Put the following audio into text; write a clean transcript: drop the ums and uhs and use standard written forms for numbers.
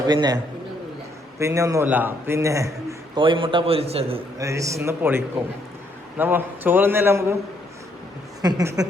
പിന്നെ പിന്നെ ഒന്നുമില്ല. പിന്നെ കോഴിമുട്ട പൊരിച്ചത് ഇന്ന് പൊളിക്കും. എന്നാ ചോറുന്നല്ലേ നമുക്ക്.